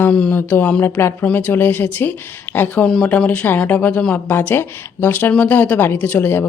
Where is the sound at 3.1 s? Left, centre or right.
Centre.